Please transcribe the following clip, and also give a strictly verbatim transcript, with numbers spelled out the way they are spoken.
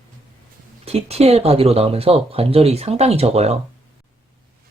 티티엘 body로 나오면서 관절이 상당히 적어요.